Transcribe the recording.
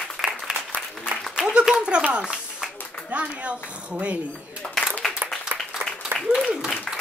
Op de contrabas, Daniel Goeli.